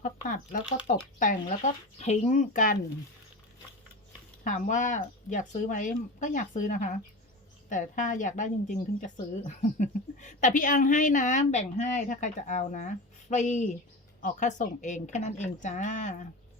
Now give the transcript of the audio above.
เขาตัดแล้วก็ตกแต่งแล้วก็ทิ้งกัน ถามว่าอยากซื้อไหมก็อยากซื้อนะคะ แต่ถ้าอยากได้จริง ๆ ถึงจะซื้อ แต่พี่อังให้นะ แบ่งให้ถ้าใครจะเอานะ ฟรี ออกค่าส่งเองแค่นั้นเองจ้า